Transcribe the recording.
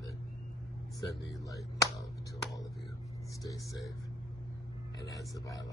Sending light and love to all of you. Stay safe. And as the bylaw.